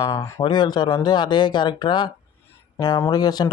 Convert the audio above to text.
Vadivel sir வந்து அதே கேரக்டராக முருகேசன்.